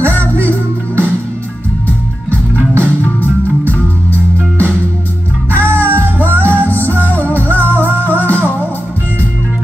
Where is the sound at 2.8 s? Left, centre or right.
Left.